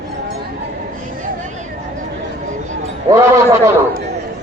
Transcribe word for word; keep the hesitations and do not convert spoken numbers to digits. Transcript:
ఇరవై సెకండ్లు.